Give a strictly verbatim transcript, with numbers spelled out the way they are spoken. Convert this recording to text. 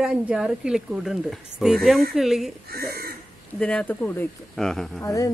അഞ്ചാറ് കിളിക്കൂടുണ്ട്. സ്ഥിരം കിളി ഇതിനകത്ത് കൂട് വയ്ക്കും. അത്.